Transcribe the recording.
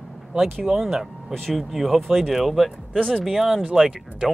Like you own them, which you hopefully do, but this is beyond like, don't